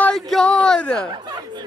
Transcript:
My God!